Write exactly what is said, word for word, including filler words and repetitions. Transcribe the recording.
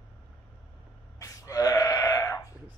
Frère.